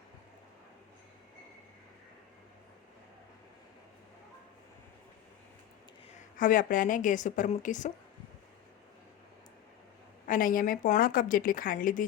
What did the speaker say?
હવે આપણે આને ગેસ ઉપર મૂકીશું અને અહીંયા મેં 0.75 કપ જેટલી ખાંડ લીધી.